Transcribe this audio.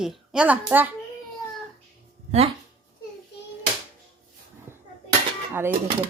ইয়ালা রাহ রাহ। আর এইদিকে।